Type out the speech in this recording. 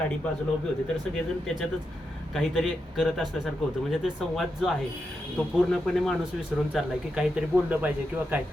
गाडी बाजूला उभी होती तर सगळेजण त्याच्यातच काहीतरी करत असल्यासारखं होतं. म्हणजे ते संवाद जो आहे तो पूर्णपणे माणूस विसरून चाललाय की काहीतरी बोललं पाहिजे किंवा काय.